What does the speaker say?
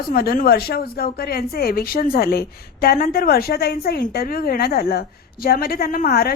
मधून वर्षा उसगावकर यांचे एविक्शन झाले. त्यानंतर वर्षाताईंचा इंटरव्ह्यू घेण्यात आला, ज्यामध्ये त्यांना महाराष्ट्र.